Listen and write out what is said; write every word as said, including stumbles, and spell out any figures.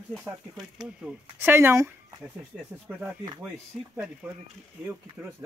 Você sabe que foi que plantou. Sei não. Essas, essas plantas aqui foi cinco pés de planta que eu que trouxe.